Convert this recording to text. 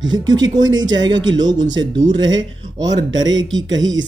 क्योंकि कोई नहीं चाहेगा कि लोग उनसे दूर रहे और डरे कि कहीं।